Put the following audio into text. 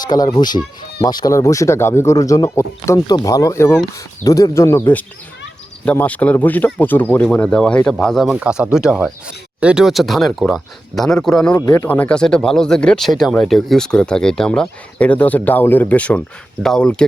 Colour ভুসি, মাসকালার ভুসিটা গাভী গরুর জন্য অত্যন্ত ভালো এবং দুধের জন্য বেস্ট। এটা মাসকালার ভুসিটা প্রচুর পরিমাণে দেওয়া হয়। এটা ভাজা এবং কাঁচা দুইটা হয়। এটা হচ্ছে ধানের কোড়া। ধানের কোড়ানোর গ্রেড অনেক আছে, এটা ভালো যে গ্রেড সেইটা আমরা এটা ইউজ করে থাকি। এটা দেওয়া হচ্ছে ডাউলের বেসন, ডাউলকে।